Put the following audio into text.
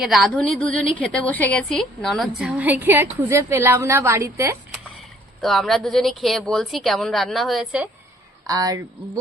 রাঁধুনি দুজনই খেতে বসে গেছি, ননদ জামাইকে আর খুঁজে পেলাম না বাড়িতে। তো আমরা দুজনই খেয়ে বলছি কেমন রান্না হয়েছে। আর।